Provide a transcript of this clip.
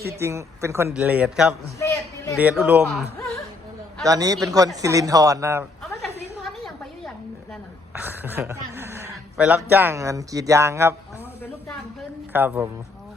ที่จริงเป็นคนเลดครับ เลด เดชอุดม ตอนนี้เป็นคนสิรินธรนะครับ เอามาจากสิรินธรนี่ยังไปอยู่อย่างนั่นน่ะ ไปรับจ้างงานกรีดยางครับ อ๋อเป็นลูกจ้างเพิ่น ครับผม อ๋อ